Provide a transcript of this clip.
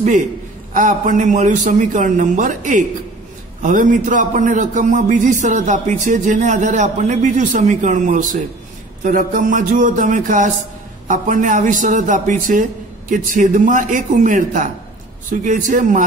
2. આ આપણને મળ્યું સમીકરણ નંબર 1. હવે મિત્રો, આપણને રકમમાં બીજી શરત આપી છે, જેને આધારે આપણને બીજું સમીકરણ મળશે. તો રકમમાં જુઓ તમે ખાસ, આપણને આવી શરત આપી છે કે છેદમાં 1 ઉમેરતા, શું કહે છે?